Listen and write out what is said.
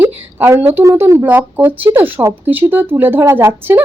কারণ নতুন নতুন ব্লগ করছি তো সব কিছু তো তুলে ধরা যাচ্ছে না।